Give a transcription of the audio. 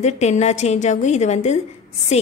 10ஆக change ஆகும், இது வந்து 6.